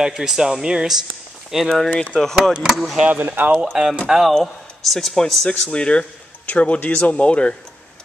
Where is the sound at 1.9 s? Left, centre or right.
Left.